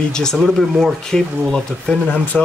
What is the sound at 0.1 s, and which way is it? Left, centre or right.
Speech, centre.